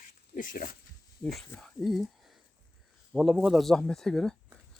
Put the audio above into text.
3 lira. 3 lira. İyi. Vallahi bu kadar zahmete göre.